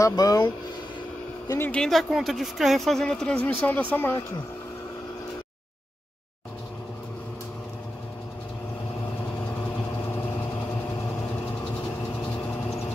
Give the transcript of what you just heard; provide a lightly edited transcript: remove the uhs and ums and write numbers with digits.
Bom. E ninguém dá conta de ficar refazendo a transmissão dessa máquina.